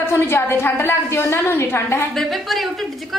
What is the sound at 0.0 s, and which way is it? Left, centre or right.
A woman's voice, left.